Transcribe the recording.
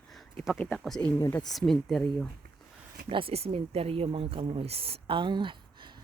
Ipakita ko sa inyo, that's sementeryo. That's sementeryo, mga kamoys. Ang